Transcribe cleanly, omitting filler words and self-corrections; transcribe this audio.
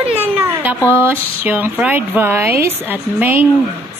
Tapos, yung fried rice at mango.